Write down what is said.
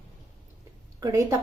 कढई.